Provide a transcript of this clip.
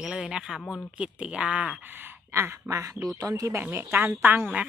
เลยนะคะ มนกิตติยา อ่ะมาดูต้นที่แบ่งเนี่ยการตั้งนะ